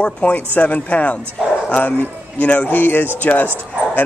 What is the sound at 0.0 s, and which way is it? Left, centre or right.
Speech, left.